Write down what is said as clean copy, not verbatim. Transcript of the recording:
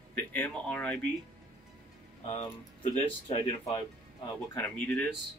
The MRIB for this to identify what kind of meat it is.